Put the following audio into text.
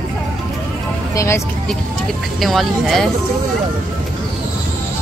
देखते हैं गाइस कितनी टिकट कटने वाली है।